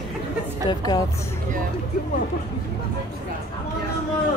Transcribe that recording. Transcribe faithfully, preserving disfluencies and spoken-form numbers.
They've got.